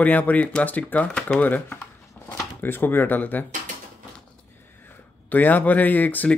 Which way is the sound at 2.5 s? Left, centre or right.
Left.